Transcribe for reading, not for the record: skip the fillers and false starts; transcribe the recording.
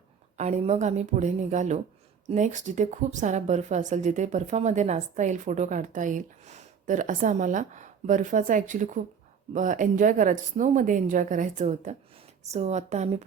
आणि मग आम्ही पुढे निघालो नेक्स्ट, जिथे खूप सारा बर्फ असेल, जिथे बर्फामध्ये नाचता येईल, फोटो काढता येईल. तर असं आम्हाला बर्फाचा ॲक्च्युली खूप एन्जॉय करायचं, स्नोमध्ये एन्जॉय करायचं होतं. सो आता आम्ही.